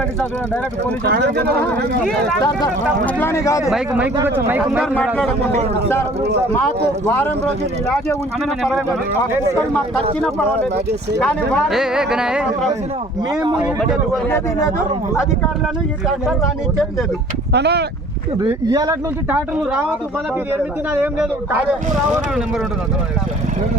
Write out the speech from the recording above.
Direct police. Sir, sir, అట్లానే కాదు. Mic mic కొంచెం మైక్. అందరు మాట్లాడకండి సార్. మాకు వారం రోజులు ఇలాగే ఉంచినా పర్వాలేదు, ఆ కుక్కలు మాకు ఖర్చినా పర్వాలేదు, కానీ వారం ఏ, ఏ, గనా, ఏ. మేము ఇంటికి వదిలేది లేదు, అధికారులను ఈ ట్రాక్టర్ రానిచ్చేది లేదు. అన్న, ఇవాళ నుంచి ట్రాక్టర్లు రావద్దు. మళ్ళీ మీరు 8 దినాలు ఏం లేదు, ట్రాక్టర్లు రావద్దు. నెంబర్ ఉంటుంది.